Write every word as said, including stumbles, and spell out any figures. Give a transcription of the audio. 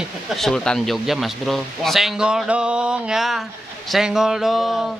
Sultan Jogja Mas Bro. Senggol dong ya. Senggol dong.